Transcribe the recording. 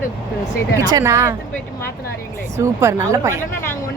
செய்தார். Kitchen ஆ? அவர் எடுத்துன்னு போயிட்டு மாத்தினாரு எங்களை. சூப்பர், நல்ல பையன். அவர் வரலன்னா நாங்க.